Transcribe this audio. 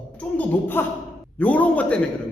좀 더 높아. 요런 것 때문에 그런.